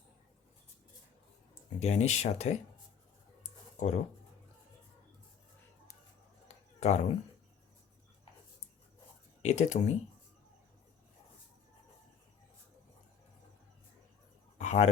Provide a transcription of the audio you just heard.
জ্ঞানের সাথে করো, কারণ এতে তুমি হার।